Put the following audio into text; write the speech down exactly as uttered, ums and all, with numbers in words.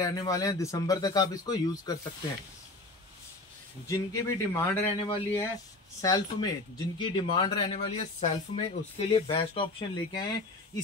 रहने वाले हैं, दिसंबर तक आप इसको यूज कर सकते हैं। जिनकी भी डिमांड रहने वाली है सेल्फ में, जिनकी डिमांड रहने वाली है सेल्फ में, उसके लिए बेस्ट ऑप्शन लेके आए हैं।